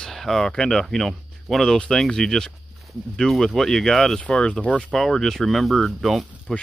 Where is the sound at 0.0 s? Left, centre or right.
Centre.